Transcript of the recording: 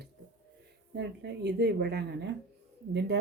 എന്നിട്ട് ഇത് ഇവിടെ അങ്ങനെ ഇതിന്റെ.